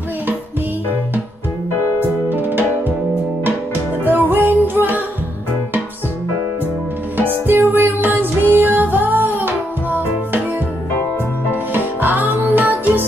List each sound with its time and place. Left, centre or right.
2.2 s music: right
4.0 s music: right
7.4 s music: right
11.5 s music: right